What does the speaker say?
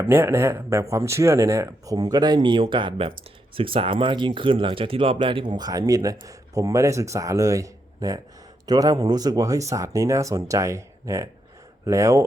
เนี้ยนะฮะแบบความเชื่อเนี่ยนะฮะผมก็ได้มีโอกาสแบบศึกษามากยิ่งขึ้น หลังจากที่รอบแรกที่ผมขายมีดนะผมไม่ได้ศึกษาเลยนะจนกระทั่งผมรู้สึกว่าเฮ้ยศาสตร์นี้น่าสนใจนะฮะ แล้ว